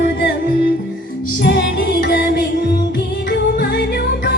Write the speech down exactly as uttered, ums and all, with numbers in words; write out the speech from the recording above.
ക്ഷണികമെങ്കിലും.